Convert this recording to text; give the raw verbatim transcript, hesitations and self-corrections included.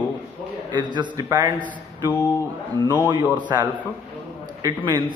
It just depends to know yourself. It means.